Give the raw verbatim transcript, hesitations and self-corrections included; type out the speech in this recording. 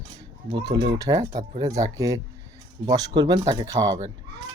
বোতলে উঠে তারপরে যাকে বশ করবেন তাকে খাওয়াবেন।